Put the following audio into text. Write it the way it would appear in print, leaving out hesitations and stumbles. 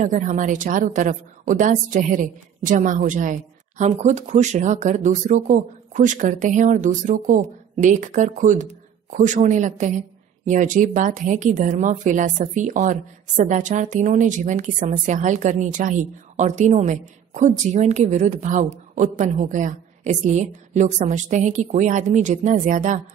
अगर हमारे चारों तरफ उदास चेहरे जमा हो जाए। हम खुद खुश रहकर दूसरों को खुश करते हैं और दूसरों को देखकर खुद खुश होने लगते हैं। यह अजीब बात है कि धर्म, फिलासफी और सदाचार तीनों ने जीवन की समस्या हल करनी चाहिए और तीनों में खुद जीवन के विरुद्ध भाव उत्पन्न हो गया। इसलिए लोग समझते हैं कि कोई आदमी जितना ज्यादा